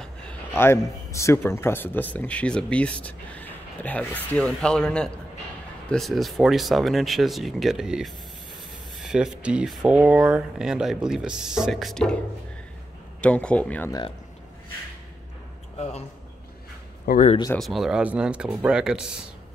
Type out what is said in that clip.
I'm super impressed with this thing. She's a beast. It has a steel impeller in it. This is 47 inches. You can get a 54 and I believe a 60. Don't quote me on that. Over here, we just have some other odds and ends, a couple brackets.